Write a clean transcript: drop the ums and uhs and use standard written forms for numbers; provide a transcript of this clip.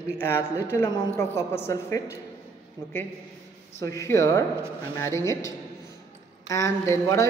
Me add little amount of copper sulphate. Okay, so here I'm adding it, and then what I